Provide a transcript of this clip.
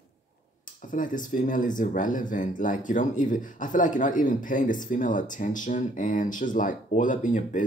I feel like this female is irrelevant. Like, you don't even, I feel like you're not even paying this female attention, and she's like all up in your business.